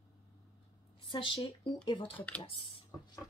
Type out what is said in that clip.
Sachez où est votre place.